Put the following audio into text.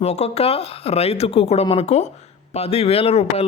ఒక్కొక్క రైతుకు కూడా మనకు 10,000 రూపాయలు.